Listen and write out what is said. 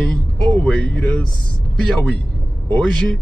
Em Oeiras, Piauí. Hoje,